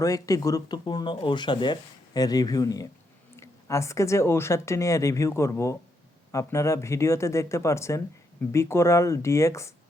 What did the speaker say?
আরও একটি গুরুত্বপূর্ণ ঔষধের রিভিউ নিয়ে। আজকে যে ঔষধটি নিয়ে রিভিউ করব, আপনারা ভিডিওতে দেখতে পাচ্ছেন বিকোরাল ডিএক্স।